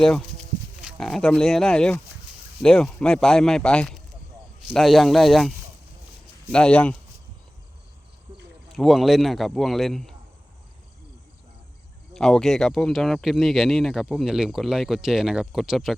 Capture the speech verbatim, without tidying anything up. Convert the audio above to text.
เร็ว หาทำเลให้ได้เร็ว เร็วไม่ไปไม่ไป ได้ยังได้ยัง ได้ยัง ว่วงเล่นนะครับว่วงเล่น เอาโอเคครับผมสำหรับคลิปนี้แค่นี้นะครับผมอย่าลืมกดไลค์กดแชร์นะครับกด subscribe.